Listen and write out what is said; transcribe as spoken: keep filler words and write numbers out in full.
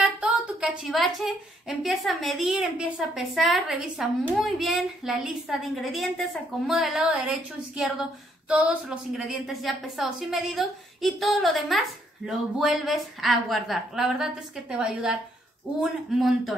Todo tu cachivache, empieza a medir, empieza a pesar, revisa muy bien la lista de ingredientes, acomoda el lado derecho, izquierdo, todos los ingredientes ya pesados y medidos, y todo lo demás lo vuelves a guardar. La verdad es que te va a ayudar un montón.